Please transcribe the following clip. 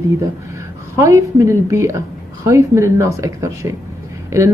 جديدة، خايف من البيئة، خايف من الناس أكثر شيء. إن.